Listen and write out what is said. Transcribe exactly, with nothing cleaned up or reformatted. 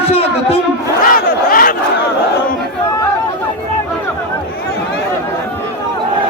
স্বাগতম।